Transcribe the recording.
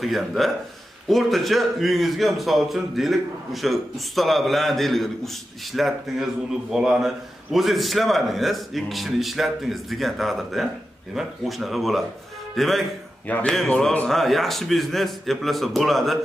Qilganda o'rtacha uyingizga, misol uchun, deylik, o'sha ustalar bilan, deylik, ishlatdingiz uni, bolani o'zingiz ishlamadingiz, ikki kishini ishlatdingiz degan taqdirda ham, demak, o'shanaqa bo'ladi. Demak, bemalol, ha, yaxshi biznes eplasa bo'ladi.